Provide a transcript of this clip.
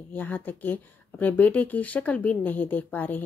यहाँ तक कि अपने बेटे की शक्ल भी नहीं देख पा रही।